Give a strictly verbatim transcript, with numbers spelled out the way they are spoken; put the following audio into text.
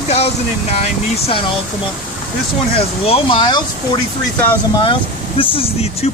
two thousand nine Nissan Altima. This one has low miles, forty-three thousand miles. This is the two.